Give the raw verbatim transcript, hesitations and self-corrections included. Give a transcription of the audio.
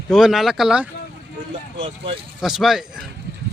ಇವು ನಾಲ್ಕಲ್ಲ? ಹೊಸಬಾಯ್.